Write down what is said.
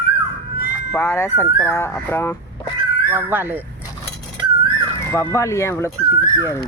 பாறை, சங்கரா, அப்புறம் வவ்வால். வவ்வால் ஏன் இவ்வளோ குட்டி குட்டியாக இருக்குது?